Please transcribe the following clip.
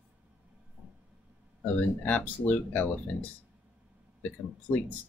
Of an absolute elephant, the complete